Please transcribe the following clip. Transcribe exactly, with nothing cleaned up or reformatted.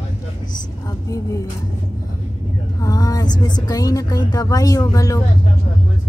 अभी भी है। हाँ, इसमें से कहीं ना कहीं दवा ही होगा लोग।